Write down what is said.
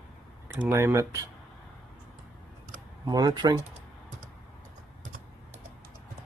You can name it monitoring.